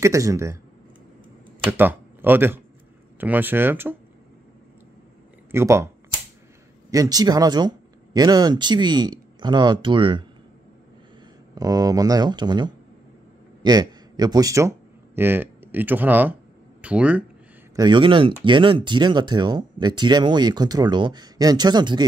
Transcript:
쉽게 떼지는데. 됐다. 어때요? 정말 쉽죠? 이거 봐. 얘는 칩이 하나죠? 얘는 칩이 하나, 둘, 맞나요? 잠깐만요. 예, 여기 보이시죠? 예, 이쪽 하나, 둘. 그다음에 여기는 얘는 D램 같아요. 네, D램하고 이 컨트롤러. 얘는 최소한 두 개.